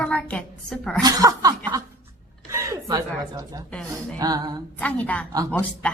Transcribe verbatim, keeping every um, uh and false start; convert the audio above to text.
Supermarket, super. 맞아, 맞아, 맞아. 네네네. 아, 짱이다. 아. 멋있다.